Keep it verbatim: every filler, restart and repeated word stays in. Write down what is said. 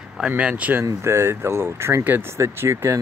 I mentioned the, the little trinkets that you can